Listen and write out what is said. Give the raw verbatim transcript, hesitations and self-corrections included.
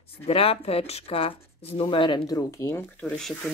Zdrapeczka z numerem drugim, który się tu